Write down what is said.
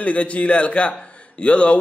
Xilliga jiilaalka iyadoo.